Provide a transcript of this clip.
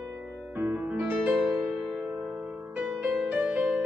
(no speech)